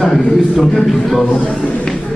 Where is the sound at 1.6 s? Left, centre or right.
Left.